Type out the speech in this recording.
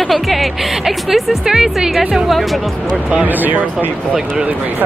Okay, exclusive story, so you guys are welcome. Giving us more time. And before Starbucks is like literally right here.